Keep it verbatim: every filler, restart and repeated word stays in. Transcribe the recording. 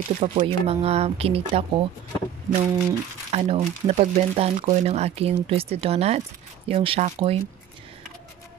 Ito pa po yung mga kinita ko nung ano, napagbentahan ko ng aking twisted donut, yung shakoy.